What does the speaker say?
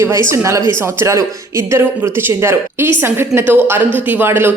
వయసు 40 సంవత్సరాలు. ఇద్దరు మృతి చెందారు. ఈ సంఘటనతో అరుంధతివాడలో